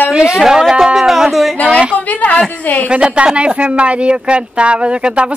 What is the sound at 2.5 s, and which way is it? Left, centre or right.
Speech, left.